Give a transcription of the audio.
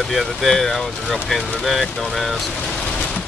The other day, that was a real pain in the neck, don't ask.